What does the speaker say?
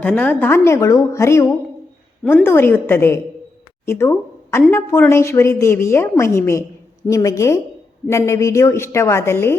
ಧನ ಧಾನ್ಯಗಳು ಹರಿವು ಮುಂದುವರಿಯುತ್ತದೆ. ಇದು ಅನ್ನಪೂರ್ಣೇಶ್ವರಿ ದೇವಿಯ ಮಹಿಮೆ. ನಿಮಗೆ ನನ್ನ ವಿಡಿಯೋ ಇಷ್ಟವಾದಲ್ಲಿ.